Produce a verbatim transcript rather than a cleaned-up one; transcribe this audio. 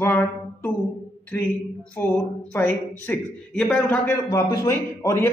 One two three four five six. ये पैर उठा के वापस वही, और ये।